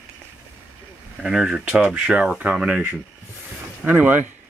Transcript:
And there's your tub shower combination. Anyway,